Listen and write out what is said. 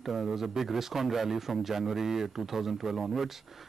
There was a big risk-on rally from January 2012 onwards.